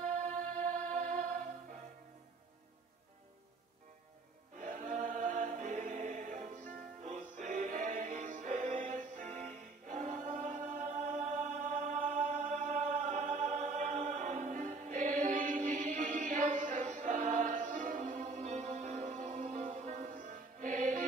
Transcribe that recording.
Pra Deus, você é especial. Ele guia os seus passos. Ele